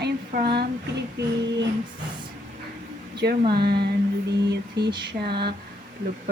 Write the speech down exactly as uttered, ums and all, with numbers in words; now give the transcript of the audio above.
I'm from Philippines. German, Leticia.